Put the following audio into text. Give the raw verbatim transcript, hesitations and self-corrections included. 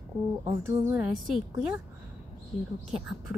어두움을 알 수 있고요. 이렇게 앞으로.